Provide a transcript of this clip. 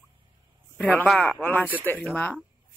Berapa Mas Detik, Brima?